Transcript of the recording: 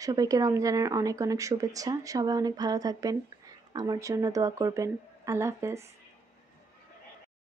সবাইকে রমজানের অনেক অনেক শুভেচ্ছা। সবাই অনেক ভালো থাকবেন, আমার জন্য দোয়া করবেন। আল্লাহ হাফেজ।